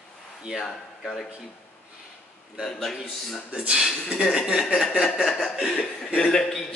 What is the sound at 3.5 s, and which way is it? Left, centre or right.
A man's voice, right.